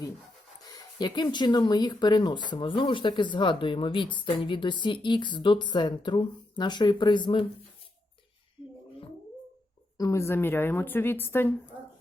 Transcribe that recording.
Яким чином ми їх переносимо? Знову ж таки, згадуємо відстань від осі Х до центру нашої призми. Ми заміряємо цю відстань.